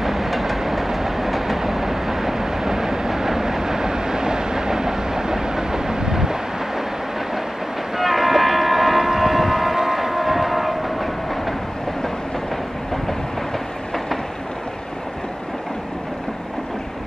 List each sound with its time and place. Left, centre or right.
0.0 s train: centre
1.6 s vehicle: centre
8.0 s train: centre